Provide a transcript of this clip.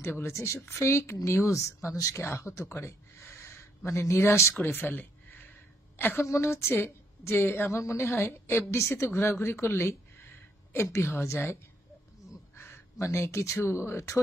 বলেছে, এসব fake news মানুষকে আহত করে, মানে নিরাশ করে ফেলে। এখন মনে হচ্ছে যে আমার মনে হয় এফডিসিতে ঘোরাঘুরি করলেই এমপি হওয়া যায়, মানে কিছু।